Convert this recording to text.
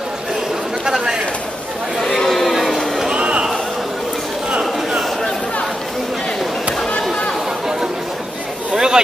동혁아.